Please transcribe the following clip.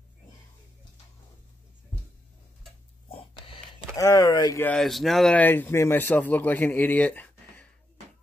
Alright guys, now that I made myself look like an idiot,